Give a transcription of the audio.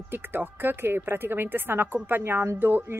TikTok che praticamente stanno accompagnando gli